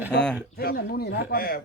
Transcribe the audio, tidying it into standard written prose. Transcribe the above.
เซ็นนั่นนู่นนี่มาก่อน